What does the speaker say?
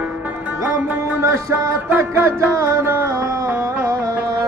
غمونه شاته که جانان.